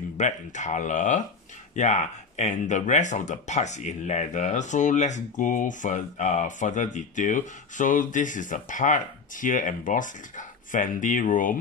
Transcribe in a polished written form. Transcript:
Black in color. Yeah, and the rest of the parts in leather. So let's go for further detail. So this is the part here embossed Fendi Rome.